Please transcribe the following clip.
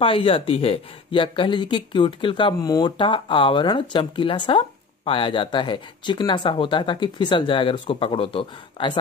पाई जाती है, या कह लीजिए कि क्यूटिकल का मोटा आवरण चमकीला सा पाया जाता है, चिकना सा होता है ताकि फिसल जाए अगर उसको पकड़ो तो। ऐसा।